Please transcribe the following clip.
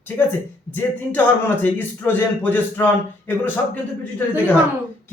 ঠিক আছে? যে তিনটে হরমোন আছে, ইস্ট্রোজেন, প্রজেস্ট্রন, এগুলো সব কিন্তু পিটুইটারি থেকে হয়।